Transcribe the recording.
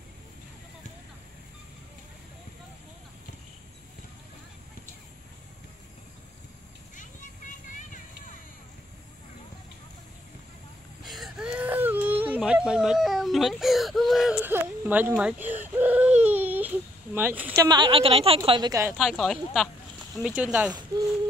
មិនចាំមកឲ្យកន្លែងថយក្រោយវិញថយក្រោយតោះមីជូនទៅ។